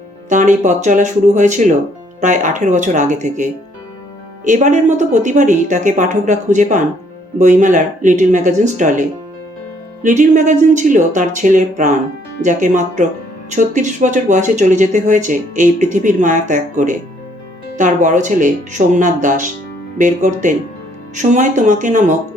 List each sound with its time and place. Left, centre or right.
0.3 s speech: right